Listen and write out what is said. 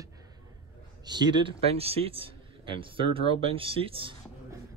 Heated bench seats and third row bench seats.